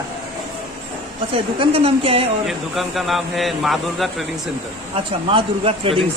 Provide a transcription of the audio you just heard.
अच्छा, दुकान का नाम क्या है? और ये दुकान का नाम है माँ दुर्गा ट्रेडिंग सेंटर। अच्छा, माँ दुर्गा ट्रेडिंग।